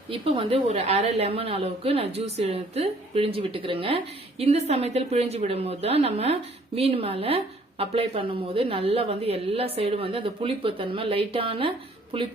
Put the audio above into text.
இப்போ வந்து ஒரு அரை லெமன் அளவுக்கு நான் ஜூஸ் எடுத்து பிழிஞ்சு விட்டுக்கிறேங்க. இந்த சமயத்தில் பிழிஞ்சு விடும் போது தான் நம்ம மீன் மேலே அப்ளை பண்ணும்போது நல்லா வந்து எல்லா சைடும் வந்து அந்த புளிப்பு தன்மை, லைட்டான புளிப்பு.